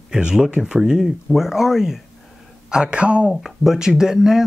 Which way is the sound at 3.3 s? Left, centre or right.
Centre.